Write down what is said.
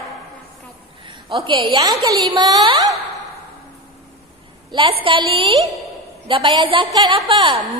Zakat. Okey, yang kelima. Last kali, dah bayar zakat apa?